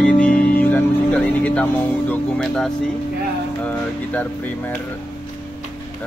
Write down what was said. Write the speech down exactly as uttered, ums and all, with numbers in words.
Di Yulian Musik kali ini kita mau dokumentasi uh, gitar primer.